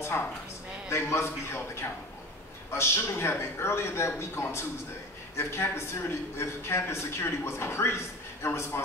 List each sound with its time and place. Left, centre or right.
0.8 s a man's voice: left